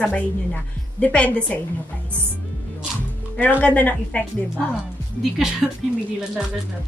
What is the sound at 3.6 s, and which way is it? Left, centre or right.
Speech, centre.